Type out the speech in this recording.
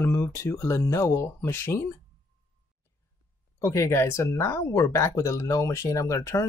Move to a Lenovo machine. Okay guys, so now we're back with the Lenovo machine. I'm going to turn